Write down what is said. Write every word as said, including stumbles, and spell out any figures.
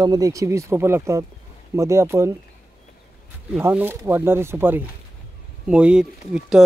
मध्ये एकशे वीस रोपं लागतात. मध्ये आपण लहान वाढणारी सुपारी, मोहित, विठ्ठल.